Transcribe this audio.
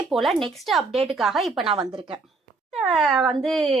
போல் next அப்டேட்டுக்காக இப்போ நான் வந்திருக்கேன். வந்து.